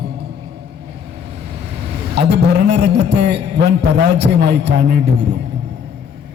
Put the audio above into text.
അത് ഭരണരംഗത്തെ വൻ പരാജയമായി കാണേണ്ടി വരും.